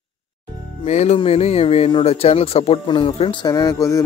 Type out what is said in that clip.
மேலும் மேலும் என்னோடய சேனலுக்கு சப்போர்ட் பண்ணுங்கள் ஃப்ரெண்ட்ஸ். ஏன்னா எனக்கு வந்து